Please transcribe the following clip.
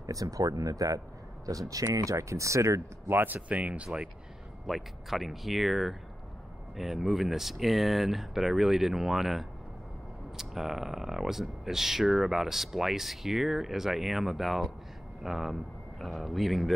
It's important that that doesn't change. I considered lots of things like cutting here and moving this in, but I really didn't want to, I wasn't as sure about a splice here as I am about leaving.